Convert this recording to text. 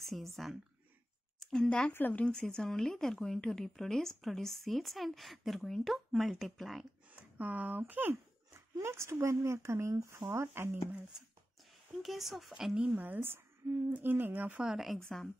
Season. In that flowering season only they are going to reproduce, produce seeds, and they are going to multiply. Okay. Next, when we are coming for animals. In case of animals, for example,